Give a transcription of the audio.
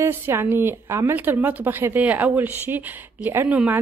يعني عملت المطبخ هذايا أول شيء لأنه ما.